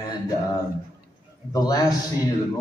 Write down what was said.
And the last scene of the